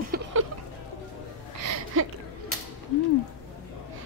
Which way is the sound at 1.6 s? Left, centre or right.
Right.